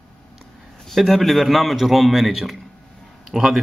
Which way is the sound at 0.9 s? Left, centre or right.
Centre.